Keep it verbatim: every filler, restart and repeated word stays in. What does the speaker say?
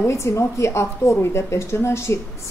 Uiți în ochii actorului de pe scenă și